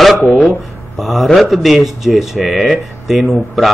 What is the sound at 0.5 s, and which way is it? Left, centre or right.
Speech, centre.